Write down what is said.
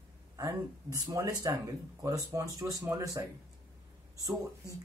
And the smallest angle corresponds to a smaller side. So